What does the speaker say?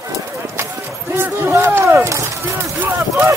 Spears, you have range. Spears, you have range.